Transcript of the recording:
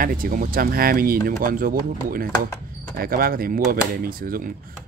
Thì chỉ có 120.000 cho một con robot hút bụi này thôi. Đấy, các bác có thể mua về để mình sử dụng.